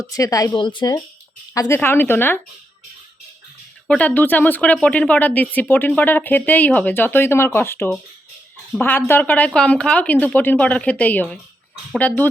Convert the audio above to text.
হচ্ছে তাই বলছে। আজকে খাওনি তো না? ওটা 2 চামচ করে প্রোটিন পাউডার দিচ্ছি। প্রোটিন পাউডার খেতেই হবে, যতই তোমার কষ্ট হোক। ভাত দরকার হয় কম খাও, কিন্তু প্রোটিন পাউডার খেতেই হবে। ওটা 2।